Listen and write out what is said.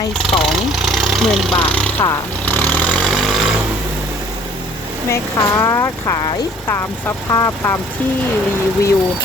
20,000 บาทค่ะ แม่ค้าขายตามสภาพตามที่รีวิว